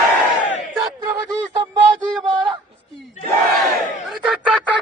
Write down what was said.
Chhatrapati Sambhaji Maharaj की.